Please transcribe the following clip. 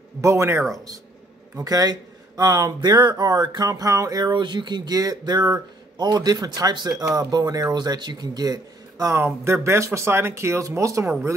Bow and arrows. Okay. There are compound arrows you can get. There are all different types of bow and arrows that you can get. They're best for silent kills. Most of them are really